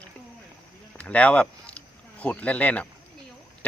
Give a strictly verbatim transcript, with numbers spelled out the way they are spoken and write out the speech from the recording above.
แล้วแบบ ขุดเล่นๆอ่ะ